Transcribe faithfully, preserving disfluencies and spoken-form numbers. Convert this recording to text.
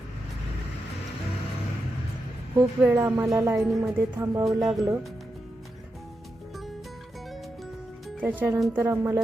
खूप वेळ आम्हाला लाईनीमध्ये थांबावं लागलं. त्याच्यानंतर आम्हाला.